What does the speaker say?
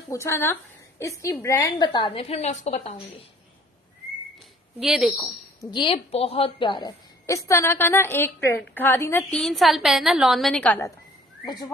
पूछा ना, इसकी ब्रांड बता दें, फिर मैं उसको बताऊंगी। ये देखो, ये बहुत प्यारा है। इस तरह का ना एक प्रिंट खादी ना 3 साल पहले ना लॉन में निकाला था। मुझे।